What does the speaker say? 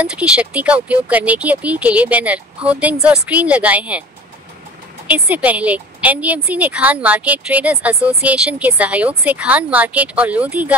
की शक्ति का उपयोग करने की अपील के लिए बैनर, होर्डिंग्स और स्क्रीन लगाए हैं। इससे पहले एनडीएमसी ने खान market traders association के सहयोग से खान मार्केट और लोधी।